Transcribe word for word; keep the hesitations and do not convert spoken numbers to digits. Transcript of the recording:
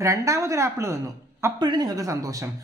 രണ്ടാമതൊരു ആപ്പിൾ തന്നു, അപ്പോഴും നിങ്ങൾക്ക് സന്തോഷം.